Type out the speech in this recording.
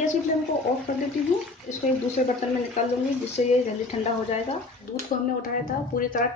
Gas की flame को of कर देती हूँ। इसको एक दूसरे बर्तन में निकाल लूँगी जिससे ये जल्दी ठंडा हो जाएगा। दूध को हमने उठाया था, पूरी तरह।